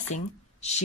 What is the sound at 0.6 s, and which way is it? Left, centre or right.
Speech, centre.